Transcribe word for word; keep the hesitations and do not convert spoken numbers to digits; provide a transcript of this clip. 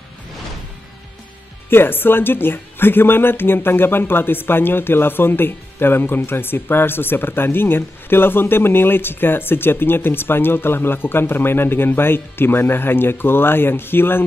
Ya, selanjutnya, bagaimana dengan tanggapan pelatih Spanyol De La Fuente? Dalam konferensi pers usai pertandingan, De La Fuente menilai jika sejatinya tim Spanyol telah melakukan permainan dengan baik, di mana hanya gol yang hilang.